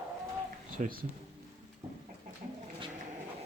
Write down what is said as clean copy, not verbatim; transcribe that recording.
Çeksin.